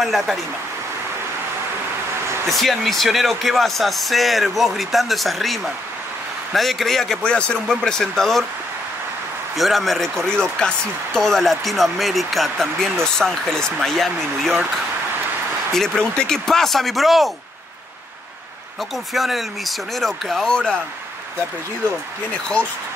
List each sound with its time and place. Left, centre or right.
0.0 s speech: centre
2.5 s speech: centre
9.6 s speech: centre
15.7 s speech: centre
19.1 s speech: centre
22.3 s speech: centre